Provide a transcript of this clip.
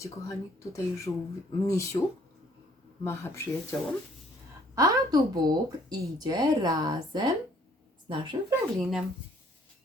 Kochani, tutaj żółw misiu macha przyjaciołom, a tu bóbr idzie razem z naszym Franklinem.